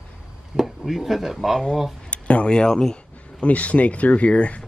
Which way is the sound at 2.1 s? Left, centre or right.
Left.